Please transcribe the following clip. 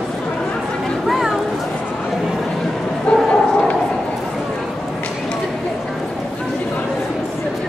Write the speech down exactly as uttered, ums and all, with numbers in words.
And round.